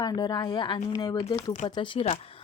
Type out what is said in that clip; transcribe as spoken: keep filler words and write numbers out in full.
भांडारा आहे आणि नैवेद्य तुपाचा शिरा.